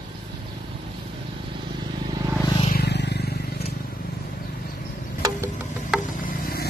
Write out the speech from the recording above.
(no speech)